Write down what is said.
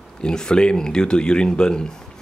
Inflamed due to urine burn.